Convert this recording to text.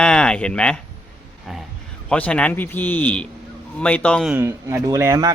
เห็นไหม เพราะฉะนั้นพี่ๆไม่ต้องมาดูแลมาก